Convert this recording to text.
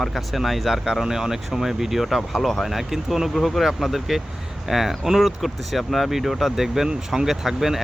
কাছে নাই, যার কারণে অনেক সময় ভিডিওটা ভালো হয় না। কিন্তু অনুগ্রহ করে আপনাদেরকে অনুরোধ করতেছি, আপনারা ভিডিওটা দেখবেন, সঙ্গে থাকবেন।